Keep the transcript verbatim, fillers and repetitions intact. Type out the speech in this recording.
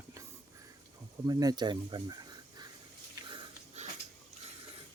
ผมก็ไม่แน่ใจเหมือนกันนะ